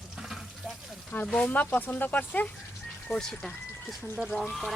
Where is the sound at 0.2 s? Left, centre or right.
Centre.